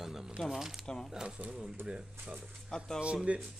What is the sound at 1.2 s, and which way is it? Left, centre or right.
Speech, right.